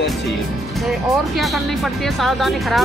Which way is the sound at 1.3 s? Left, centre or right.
Centre.